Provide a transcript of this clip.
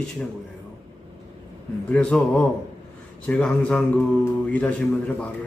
미치는 거예요. 그래서 제가 항상 그 일하시는 분들의 말을.